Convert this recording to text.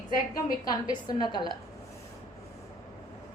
ఎగ్జాక్ట్గా మీకు కనిపిస్తున్న కలర్.